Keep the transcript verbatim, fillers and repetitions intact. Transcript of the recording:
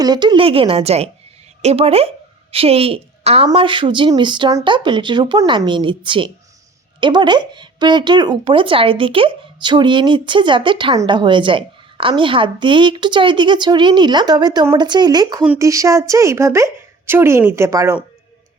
প্লেটে লেগে না যায়। এবারে সেই আম আর সুজির মিশ্রণটা প্লেটের উপর নামিয়ে নিচ্ছি। এবারে প্লেটের উপরে চারিদিকে ছড়িয়ে নিচ্ছে যাতে ঠান্ডা হয়ে যায়। আমি হাত দিয়েই একটু চারিদিকে ছড়িয়ে নিলাম, তবে তোমরা চাইলে খুন্তির সাহায্যে এইভাবে ছড়িয়ে নিতে পারো।